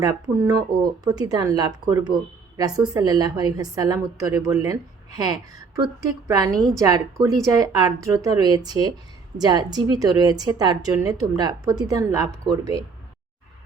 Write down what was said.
পুণ্য ও প্রতিদান লাভ করব? রাসূল সাল্লাল্লাহু আলাইহি ওয়াসাল্লাম উত্তরে বললেন, হ্যাঁ, প্রত্যেক প্রাণী যার কলিজায় আর্দ্রতা রয়েছে, যা জীবিত রয়েছে, তার জন্য তোমরা প্রতিদান লাভ করবে।